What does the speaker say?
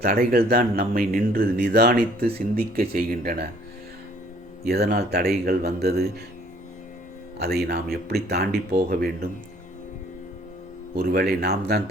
தடைகள் தான் நம்மை நின்று நிதானித்து சிந்திக்க செய்கின்றன. எதனால் தடைகள் வந்தது, அதை நாம் எப்படி தாண்டி போக வேண்டும்? ஒருவேளை நாம் தான்.